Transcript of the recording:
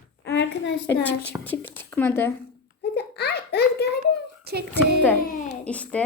Arkadaşlar. Hadi çık çık çık, çıkmadı. Hadi ay Özge, hadi. Çıktı. Çıktı. İşte.